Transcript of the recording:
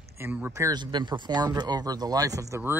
And repairs have been performed over the life of the roof.